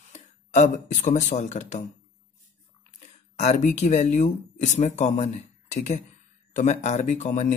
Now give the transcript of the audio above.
अब इसको मैं सॉल्व करता हूँ। RB की वैल्यू इसमें कॉमन है, ठीक है, तो मैं RB common.